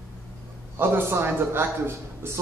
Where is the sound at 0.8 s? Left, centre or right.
Right.